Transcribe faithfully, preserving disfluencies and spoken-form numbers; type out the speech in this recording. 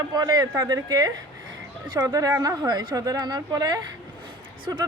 পরে তাদেরকে সদরে আনা হয়। সদরে আনার পরে ছোটো।